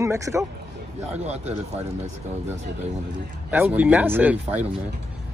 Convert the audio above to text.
Mexico? Yeah, I go out there to fight in Mexico if that's what they want to do. That would be massive. Fight them, man.